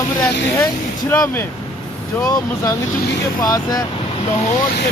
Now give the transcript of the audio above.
हम रहते हैं इछरा में, जो मजंग चुंगी के पास है, लाहौर के।